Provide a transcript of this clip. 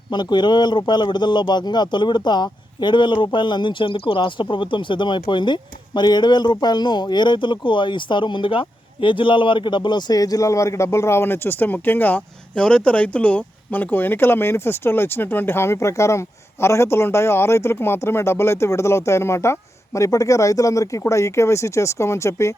మనకు 20,000 రూపాయల విడుదలలో భాగంగా తొలి విడత 7,000 రూపాయలను అందించేందుకు రాష్ట్ర ప్రభుత్వం సిద్ధమైపోయింది. మరి 7,000 రూపాయలను ఏ రైతులకు ఇస్తారు? ముందుగా ఏ జిల్లాల వారికి డబ్బులు వస్తాయి, ఏ జిల్లాల వారికి డబ్బులు రావని చూస్తే, ముఖ్యంగా ఎవరైతే రైతులు మనకు ఎన్నికల మేనిఫెస్టోలో ఇచ్చినటువంటి హామీ ప్రకారం అర్హతలు ఉంటాయో ఆ రైతులకు మాత్రమే డబ్బులు అయితే విడుదలవుతాయన్నమాట. మరి ఇప్పటికే రైతులందరికీ కూడా ఈకేవైసీ చేసుకోమని చెప్పి